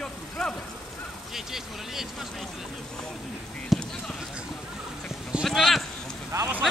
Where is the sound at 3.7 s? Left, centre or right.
Centre.